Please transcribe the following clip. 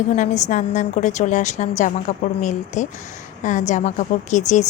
এখন আমি স্নান দান করে চলে আসলাম জামা কাপড় মেলতে। জামা কাপড় কেচে।